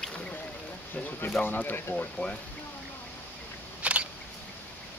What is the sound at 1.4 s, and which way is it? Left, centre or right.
Speech, left.